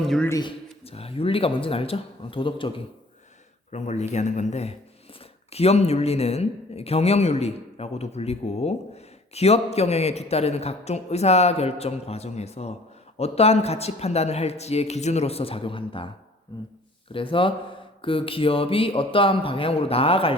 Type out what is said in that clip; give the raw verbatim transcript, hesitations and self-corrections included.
윤리. 자, 윤리가 뭔지는 알죠? 어, 도덕적인 그런 걸 얘기하는 건데, 기업 윤리는 경영 윤리라고도 불리고 기업 경영에 뒤따르는 각종 의사결정 과정에서 어떠한 가치 판단을 할지의 기준으로서 작용한다. 음, 그래서 그 기업이 어떠한 방향으로 나아갈.